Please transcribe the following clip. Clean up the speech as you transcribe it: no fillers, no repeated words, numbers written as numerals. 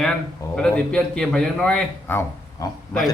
น โอ้ ก็เลยสิเปลี่ยนเกมให้ยังน้อย เอา เอามา